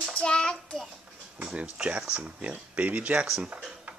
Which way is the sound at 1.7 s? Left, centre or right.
Right.